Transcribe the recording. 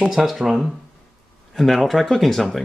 Test run, and then I'll try cooking something.